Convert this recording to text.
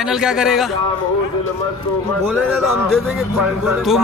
Final क्या करेगा? तू बोलेगा तो हम दे देंगे, तू बोलेगा। तू।